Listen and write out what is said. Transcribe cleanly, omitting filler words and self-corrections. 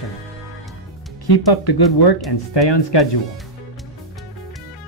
Keep up the good work and stay on schedule.